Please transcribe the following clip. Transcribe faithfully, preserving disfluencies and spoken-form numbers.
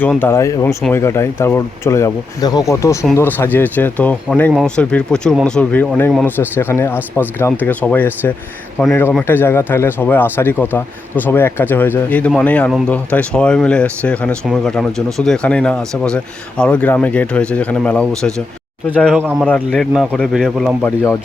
যখন দাঁড়াই এবং সময় কাটাই, তারপর চলে যাব। দেখো কত সুন্দর সাজিয়েছে। তো অনেক মানুষের ভিড়, প্রচুর মানুষের ভিড়, অনেক মানুষ এসছে এখানে, আশপাশ গ্রাম থেকে সবাই এসছে। কারণ এরকম একটা জায়গা থাকলে সবাই আসারই কথা, তো সবাই এক কাছে হয়ে যায়। ঈদ মানেই আনন্দ, তাই সবাই মিলে এসছে এখানে সময় কাটানোর জন্য। শুধু এখানেই না, আশেপাশে আরও গ্রামে গেট হয়েছে যেখানে মেলাও বসেছে। তো যাই হোক, আমরা লেট না করে বেরিয়ে পড়লাম বাড়ি যাওয়ার জন্য।